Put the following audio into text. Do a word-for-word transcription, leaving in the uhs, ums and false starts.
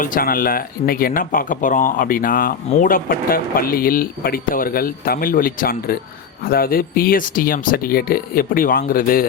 சேனலில் இன்றைக்கி என்ன பார்க்க போகிறோம் அப்படின்னா, மூடப்பட்ட பள்ளியில் படித்தவர்கள் தமிழ் வழிச்சான்று, அதாவது பிஎஸ்டிஎம் சர்டிஃபிகேட்டு எப்படி வாங்குறது.